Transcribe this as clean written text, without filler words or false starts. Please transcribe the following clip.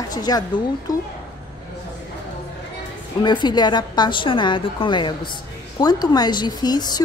De adulto. O meu filho era apaixonado com Legos. Quanto mais difícil,